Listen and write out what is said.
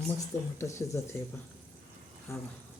मस्त मटर शिजत आहे बा. हा बा.